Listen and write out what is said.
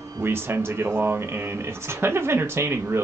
We tend to get along, and it's kind of entertaining, really.